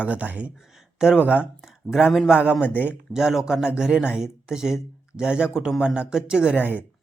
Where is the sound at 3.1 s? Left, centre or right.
Centre.